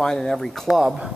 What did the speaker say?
Find in every club.